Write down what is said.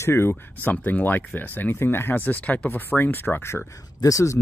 To something like this, anything that has this type of a frame structure. This is